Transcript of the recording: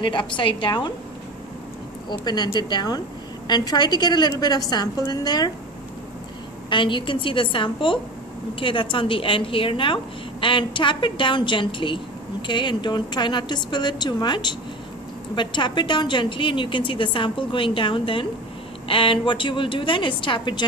It upside down, open-ended down, and try to get a little bit of sample in there. And you can see the sample, okay, that's on the end here now, and tap it down gently, okay, and don't try not to spill it too much, but tap it down gently, and you can see the sample going down then. And what you will do then is tap it gently.